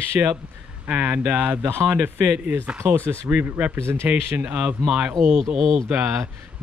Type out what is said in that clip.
And the Honda Fit is the closest representation of my old